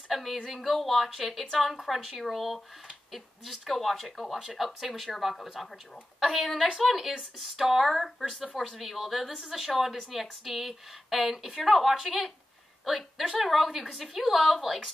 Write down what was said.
Amazing. Go watch it. It's on Crunchyroll. Just go watch it. Go watch it. Oh, same with Shirobako. It's on Crunchyroll. Okay, and the next one is Star versus the Force of Evil. Now, this is a show on Disney XD, and if you're not watching it, like, there's something wrong with you, because if you love, like,